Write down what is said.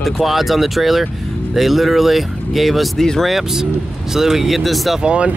The quads on the trailer, they literally gave us these ramps so that we could get this stuff on.